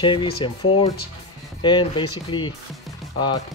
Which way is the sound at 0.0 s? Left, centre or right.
Centre.